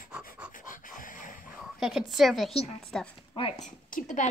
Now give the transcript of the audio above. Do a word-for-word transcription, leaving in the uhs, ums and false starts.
I conserve the heat and stuff. All right, keep the battery.